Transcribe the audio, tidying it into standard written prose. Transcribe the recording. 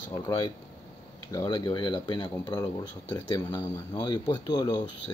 Alright. La verdad que valía la pena comprarlo por esos tres temas nada más, ¿no? Y después todos los